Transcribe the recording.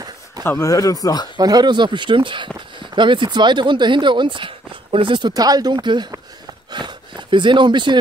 Aber man hört uns noch. Man hört uns noch bestimmt. Wir haben jetzt die zweite Runde hinter uns und es ist total dunkel. Wir sehen noch ein bisschen.